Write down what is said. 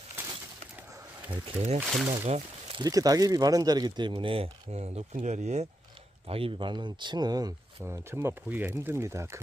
이렇게 천마가 이렇게 낙엽이 많은 자리이기 때문에 높은 자리에 낙엽이 많은 층은 천마 보기가 힘듭니다.